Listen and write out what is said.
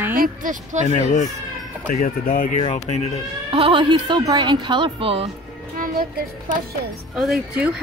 Look, there's plushes. And then look, they got the dog here all painted up. Oh, he's so bright and colorful. Mom, look, there's plushes. Oh, they do.